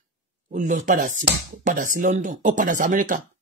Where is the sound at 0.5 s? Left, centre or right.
Right.